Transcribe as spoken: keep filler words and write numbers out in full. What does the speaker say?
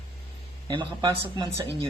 May makapasok man sa inyo.